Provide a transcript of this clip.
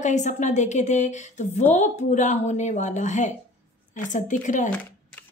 कहीं सपना देखे थे तो वो पूरा होने वाला है, ऐसा दिख रहा है।